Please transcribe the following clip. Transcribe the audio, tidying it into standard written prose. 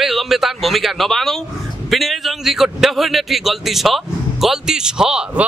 लम्बेतान भूमिका नबानौँ। विनयजङजीको डेफिनेटली गल्ती छ, गल्ती छ र।